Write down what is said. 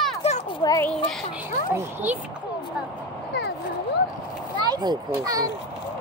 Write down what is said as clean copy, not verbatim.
Don't worry. He's cool. Like,